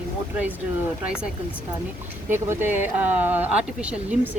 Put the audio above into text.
Motorised tricycles కానీ, లేకపోతే artificial limbs.